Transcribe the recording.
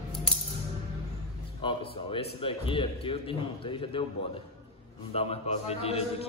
Ó, pessoal, esse daqui é porque eu desmontei e já deu boda. Não dá mais pra ver direito aqui.